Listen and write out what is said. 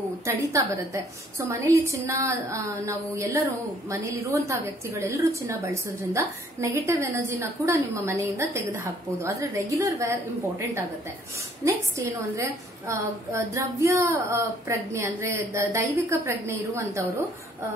ತಡೀತಾ ಬರುತ್ತೆ. ಸೊ ಮನೇಲಿ ಚಿನ್ನ, ನಾವು ಎಲ್ಲರೂ ಮನೇಲಿರುವಂತಹ ವ್ಯಕ್ತಿಗಳೆಲ್ಲರೂ ಚಿನ್ನ ಬಳಸೋದ್ರಿಂದ ನೆಗೆಟಿವ್ ಎನರ್ಜಿನ ಕೂಡ ನಿಮ್ಮ ಮನೆಯಿಂದ ತೆಗೆದು ಹಾಕ್ಬೋದು. ಆದ್ರೆ regular wear important ಆಗುತ್ತೆ. ನೆಕ್ಸ್ಟ್ ಏನು ಅಂದ್ರೆ ದ್ರವ್ಯ ಪ್ರಜ್ಞೆ, ಅಂದ್ರೆ ದೈವಿಕ ಪ್ರಜ್ಞೆ ಇರುವಂತವ್ರು.